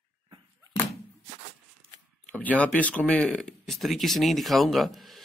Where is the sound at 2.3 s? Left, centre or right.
Left.